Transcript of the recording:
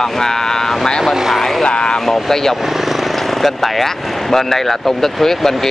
Còn mé bên phải là một cái dòng kênh tẻ, bên đây là Tôn Thất Thuyết, bên kia.